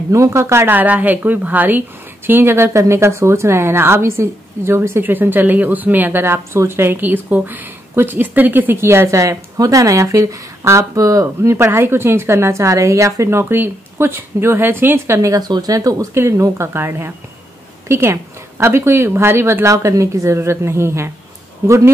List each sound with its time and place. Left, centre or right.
0.1 s a woman's voice: right
11.5 s a woman's voice: right
15.1 s speech: right
16.2 s a woman's voice: right